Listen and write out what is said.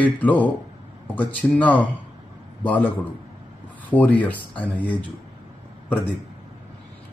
8లో ఒక చిన్న బాలకుడు, 4 years ఆయన ఏజ్, ప్రదీప్.